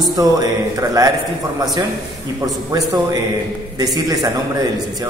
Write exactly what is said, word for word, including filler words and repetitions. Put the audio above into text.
Gusto eh, trasladar esta información y por supuesto eh, decirles a nombre del licenciado.